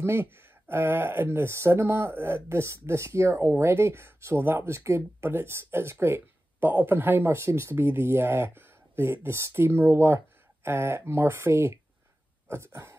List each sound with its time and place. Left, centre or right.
0.0 s speech: right